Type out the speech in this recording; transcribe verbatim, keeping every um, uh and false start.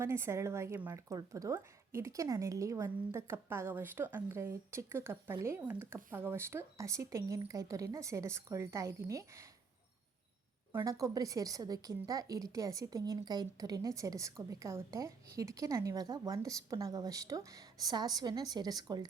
ತುಂಬಾ ಸರಳವಾಗಿ ಮಾಡ್ಕೊಳ್ಬೋದು. ಇದಕ್ಕೆ ನಾನಿಲ್ಲಿ ಒಂದು ಕಪ್ ಆಗುವಷ್ಟು, ಅಂದರೆ ಚಿಕ್ಕ ಕಪ್ಪಲ್ಲಿ ಒಂದು ಕಪ್ ಆಗುವಷ್ಟು ಹಸಿ ತೆಂಗಿನಕಾಯಿ ತುರಿನ ಸೇರಿಸ್ಕೊಳ್ತಾ ಇದ್ದೀನಿ. ಒಣ ಕೊಬ್ಬರಿ ಸೇರಿಸೋದಕ್ಕಿಂತ ಈ ರೀತಿ ಹಸಿ ತೆಂಗಿನಕಾಯಿ ತುರಿನೇ ಸೇರಿಸ್ಕೋಬೇಕಾಗುತ್ತೆ. ಇದಕ್ಕೆ ನಾನಿವಾಗ ಒಂದು ಸ್ಪೂನ್ ಆಗುವಷ್ಟು ಸಾಸಿವೆನ ಸೇರಿಸ್ಕೊಳ್ತಾ.